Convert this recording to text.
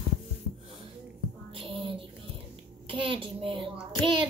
Candyman, Candyman, Candy.